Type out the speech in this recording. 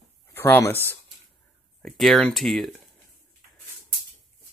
I promise. I guarantee it.